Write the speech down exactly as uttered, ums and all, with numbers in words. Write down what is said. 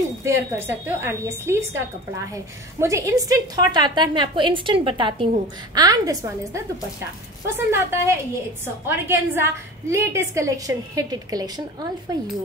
Where कर सकते हो। एंड ये स्लीव्स का कपड़ा है। मुझे इंस्टेंट थॉट आता है, मैं आपको इंस्टेंट बताती हूँ। And this one is the dupatta. पसंद आता है ये, it's organza latest collection, hitted collection, all for you.